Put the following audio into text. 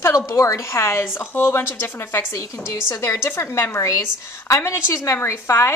Pedalboard has a whole bunch of different effects that you can do, so there are different memories. I'm going to choose memory 5.